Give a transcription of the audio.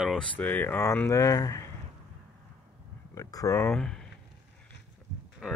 That'll stay on there. The chrome.